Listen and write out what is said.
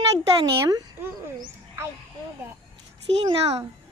Nagtanim? Mm-mm. Ay, hindi. Sino?